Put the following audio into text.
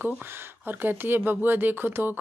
को और कहती है बबुआ देखो तो।